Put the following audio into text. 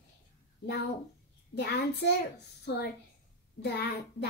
Now the answer for the